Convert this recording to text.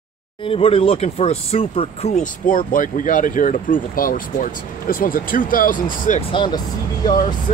Anybody looking for a super cool sport bike, we got it here at Approval Powersports. This one's a 2006 Honda CBR600.